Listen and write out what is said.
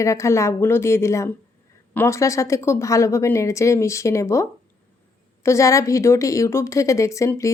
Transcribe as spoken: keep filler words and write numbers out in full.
রাখা লাউগুলো দিয়ে দিলাম। মশলার সাথে খুব ভালোভাবে নেড়েচেড়ে মিশিয়ে নেব। তো যারা ভিডিওটি ইউটিউব থেকে দেখছেন, প্লিজ।